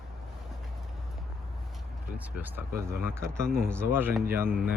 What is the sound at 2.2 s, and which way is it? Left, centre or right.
Speech, centre.